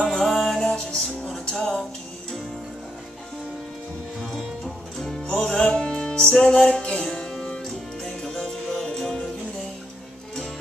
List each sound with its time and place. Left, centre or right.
0.0 s music: centre
4.2 s music: centre